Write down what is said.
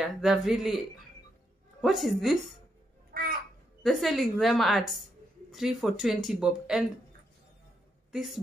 They're really, what is this? They're selling them at 3 for 20 bob, and this.